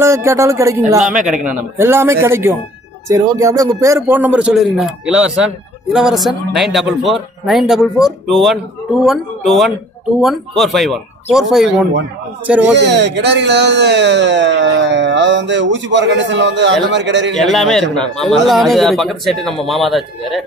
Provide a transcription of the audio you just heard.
கேட்டாலும் கிடைக்குங்களா? எல்லாமே கிடைக்கணும் நம்ம. எல்லாமே கிடைக்கும். சரி, ஓகே. அப்படியே உங்க பேர், போன் நம்பர் சொல்லிருங்க. Ilavarasan. Ilavarasan. 944 944 21 21 21 21 451. 451. சரி, ஓகே. கிடாரிகள் ஏதாவது அது வந்து ஊசி போற கண்டிஷன்ல வந்து அந்த மாதிரி கிடாரிகள் எல்லாமே இருக்குண்ணா. மாமா அது எல்லாமே கிடைக்கும். பக்கத்து செட்டு நம்ம மாமா தான் வச்சிருக்காரு.